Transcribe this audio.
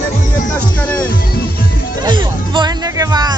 बोलने के बाद।